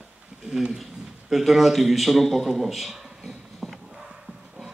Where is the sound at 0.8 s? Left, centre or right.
Centre.